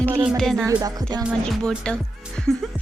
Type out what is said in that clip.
लिहिते ना तेव्हा माझी बोटं.